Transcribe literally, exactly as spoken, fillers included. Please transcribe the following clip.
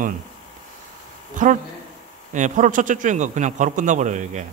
팔월, 예, 팔월 첫째 주인가 그냥 바로 끝나버려요, 이게.